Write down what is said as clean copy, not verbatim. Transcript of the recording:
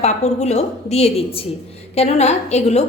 পাঁপড়গুলো দিয়ে দিচ্ছি, কেননা এগুলো।